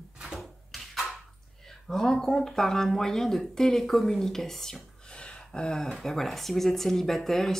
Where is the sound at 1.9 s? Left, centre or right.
Centre.